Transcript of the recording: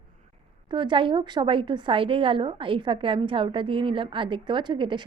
তো যাই হোক, সবাই একটু সাইডে গেল, এই ফাঁকে আমি ঝাড়ুটা দিয়ে নিলাম। আর দেখতে পাচ্ছ গেটের।